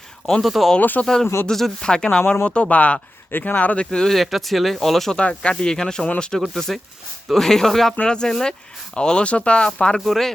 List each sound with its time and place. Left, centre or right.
0.4 s speech: centre
0.8 s speech: left
1.0 s speech: centre; by 3.8 s left
3.9 s speech: centre
5.1 s speech: left
6.5 s speech: centre
10.0 s speech: centre